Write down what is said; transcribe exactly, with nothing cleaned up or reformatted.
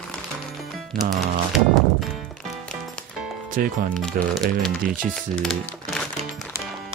那这一款的 A M D 其实。